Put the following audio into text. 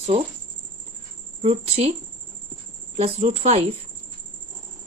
So root 3 plus root 5.